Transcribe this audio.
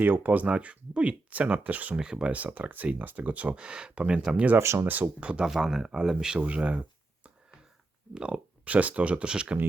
Ją poznać, bo i cena też w sumie chyba jest atrakcyjna, z tego co pamiętam. Nie zawsze one są podawane, ale myślę, że no, przez to, że troszeczkę mniej